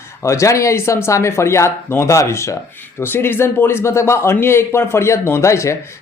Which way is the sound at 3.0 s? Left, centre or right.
Left.